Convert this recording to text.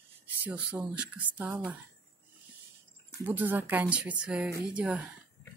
Все, солнышко встало. Буду заканчивать свое видео.